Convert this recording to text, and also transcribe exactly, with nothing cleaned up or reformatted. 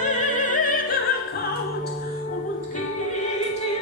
Nägel kaut und geht.